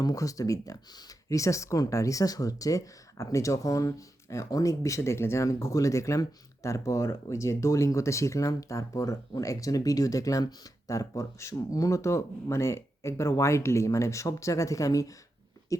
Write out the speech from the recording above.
মুখস্থ বিদ্যা। রিসার্চ কোনটা? রিসার্চ হচ্ছে আপনি যখন অনেক বিষয় দেখলেন, যেমন আমি গুগলে দেখলাম, তারপর ওই যে ডুওলিঙ্গোতে শিখলাম, তারপর একজনের ভিডিও দেখলাম, তারপর মূলত মানে একবার ওয়াইডলি মানে সব জায়গা থেকে আমি।